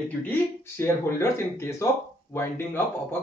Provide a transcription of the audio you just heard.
Equity shareholders in case of winding up of a